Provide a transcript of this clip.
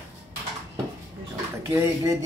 Ota ke igledia.